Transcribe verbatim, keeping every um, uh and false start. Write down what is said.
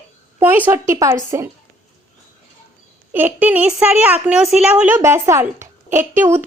পঁয়ষট্টি পার্সেন্ট। একটি নিঃসারী আগ্নেয় শিলা হলো ব্যাসাল্ট। একটি।